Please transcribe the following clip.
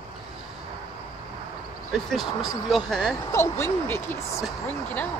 Have you finished messing with your hair? I've got a wing, it keeps springing out.